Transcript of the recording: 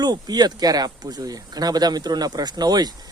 પિયત ક્યારે આપવું જોઈએ? ઘણા બધા મિત્રોના પ્રશ્ન હોય છે.